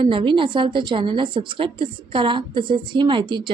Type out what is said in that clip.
नवीन असाल तर चॅनलला सबस्क्राईब करा, तसेच ही माहिती.